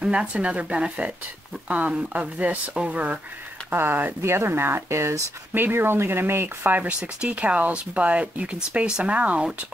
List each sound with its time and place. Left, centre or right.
0.0 s speech: right
3.7 s speech: right
5.5 s speech: right
6.8 s speech: right